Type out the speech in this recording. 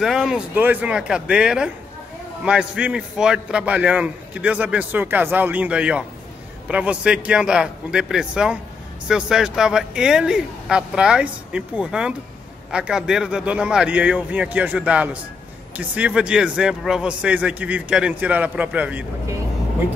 Anos, dois numa cadeira, mas firme e forte trabalhando. Que Deus abençoe o casal lindo aí, ó. Pra você que anda com depressão, seu Sérgio estava ele atrás, empurrando a cadeira da Dona Maria, e eu vim aqui ajudá-los. Que sirva de exemplo para vocês aí que vivem querendo tirar a própria vida. Ok. Muito.